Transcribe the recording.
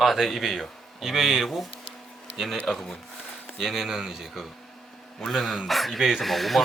아, 네, 이베이요. 이베이고 얘네 얘네는 이제 그 원래는 이베이에서 막 5만.